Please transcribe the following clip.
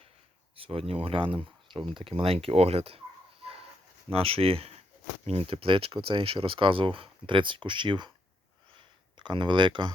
Сьогодні оглянемо, зробимо такий маленький огляд нашої міні-теплички. Оцей, що розказував, 30 кущів. Така невелика.